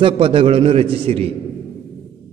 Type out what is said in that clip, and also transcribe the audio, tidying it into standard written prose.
ಹೊಸ ಪದಗಳನ್ನು ರಚಿಸಿರಿ.